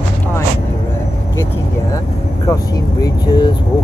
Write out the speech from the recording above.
Time getting here, crossing bridges, walking.